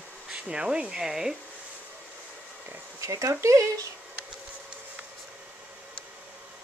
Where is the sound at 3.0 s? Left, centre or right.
Right.